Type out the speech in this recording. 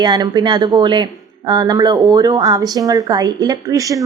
ചെയ്യാനും പിന്നെ അതുപോലെ നമ്മൾ ഓരോ ആവശ്യങ്ങൾക്കായി ഇലക്ട്രീഷ്യൻ.